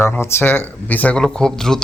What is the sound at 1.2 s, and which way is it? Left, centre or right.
Speech, centre.